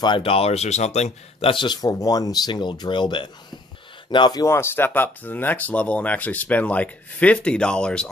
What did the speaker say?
$5 or something. That's just for one single drill bit. Now, if you want to step up to the next level and actually spend like $50